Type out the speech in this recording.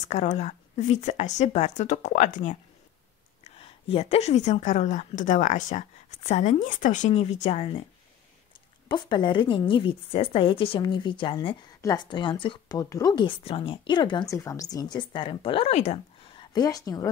Karola. Widzę Asię bardzo dokładnie. Ja też widzę Karola, dodała Asia. Wcale nie stał się niewidzialny. Bo w pelerynie niewidce stajecie się niewidzialny dla stojących po drugiej stronie i robiących wam zdjęcie starym polaroidem, wyjaśnił.